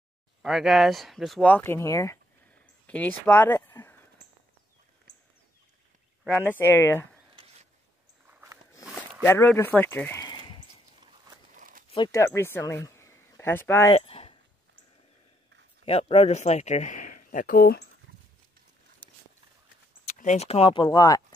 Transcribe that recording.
Alright guys, just walking here. Can you spot it? Around this area. Got a road reflector. Flicked up recently. Passed by it. Yep, road reflector. That cool? Things come up a lot.